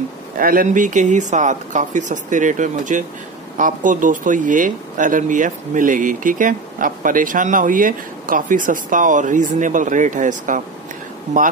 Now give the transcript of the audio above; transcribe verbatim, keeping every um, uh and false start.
L N B के ही साथ काफ़ी सस्ते रेट में मुझे आपको दोस्तों ये L N B F मिलेगी। ठीक है, आप परेशान ना होइए, काफ़ी सस्ता और रीजनेबल रेट है इसका।